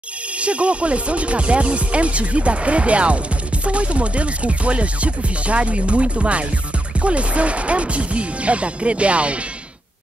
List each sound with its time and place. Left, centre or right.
0.4 s speech: right